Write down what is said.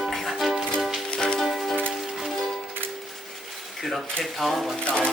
그렇게 더웠던.